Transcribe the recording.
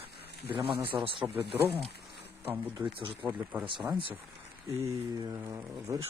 Біля мене зараз роблять дорогу, там будується житло для переселенців, і вирішив.